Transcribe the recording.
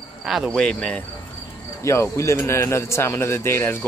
Either way, man. Yo, we living in another time, another day that's going.